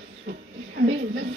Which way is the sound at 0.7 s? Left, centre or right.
Right.